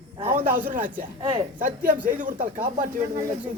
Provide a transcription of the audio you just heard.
அவன் தான் அசுரனாச்சே. சத்தியம் செய்து கொடுத்தால் காப்பாற்ற வேண்டும்.